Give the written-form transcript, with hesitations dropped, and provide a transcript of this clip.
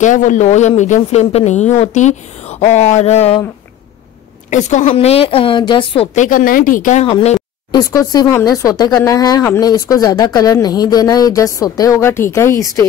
है, वो लो या मीडियम फ्लेम पे नहीं होती। और इसको हमने जस्ट सोते करना है, ठीक है। हमने इसको सिर्फ हमने सोते करना है, हमने इसको ज्यादा कलर नहीं देना, ये जस्ट सोते होगा, ठीक है। इस।